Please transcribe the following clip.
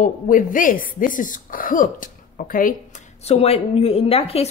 With this, this is cooked, okay? So when you, in that case,